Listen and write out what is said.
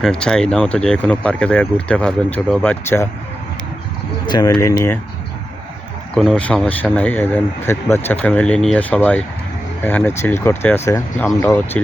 আপনার চাহিদা মতো যে কোনো পার্কে থেকে ঘুরতে পারবেন, ছোটো বাচ্চা ফ্যামিলি নিয়ে কোনো সমস্যা নাই। এখানে বাচ্চা ফ্যামিলি নিয়ে সবাই এখানে চিল করতে আছে, আমরাও চিল।